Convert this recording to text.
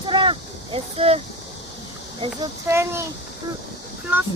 울트라 S20 플러스.